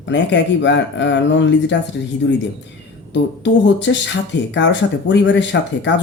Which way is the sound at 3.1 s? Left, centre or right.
Left.